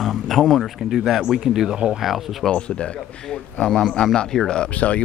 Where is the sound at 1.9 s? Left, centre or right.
Centre.